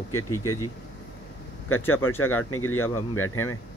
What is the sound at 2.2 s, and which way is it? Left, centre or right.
Speech, left.